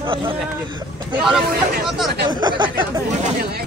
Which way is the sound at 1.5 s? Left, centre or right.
Right.